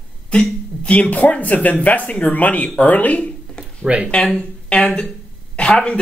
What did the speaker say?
The importance of investing your money early, right, and having the